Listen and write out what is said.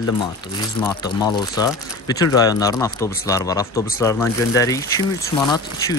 50 manatlıq, 100 manatlıq mal olsa, bütün rayonların avtobusları var. Avtobuslarla göndəririk. 2-3 manat, 2.